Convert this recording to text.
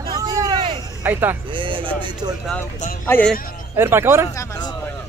Ahí está. Ay, ay, ay. A ver, para acá ahora.